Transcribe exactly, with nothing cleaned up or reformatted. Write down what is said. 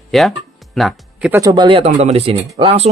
Ya. Nah, kita coba lihat teman-teman di sini. Langsung.